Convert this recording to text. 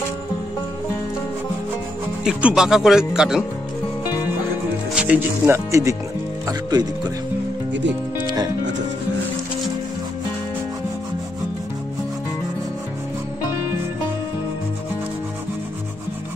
একটু বাঁকা করে কাটেন। এই যে না, এই দিক না, আর একটু এই দিক করে। এদিক? হ্যাঁ। আচ্ছা আচ্ছা।